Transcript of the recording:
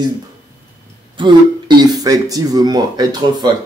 Peut effectivement être un facteur.